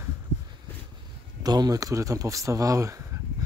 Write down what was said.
Domy, które tam powstawały.